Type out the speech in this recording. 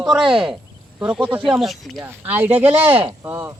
তোরে তোরে কত শিয়ামু আইডা গেলে। হ্যাঁ।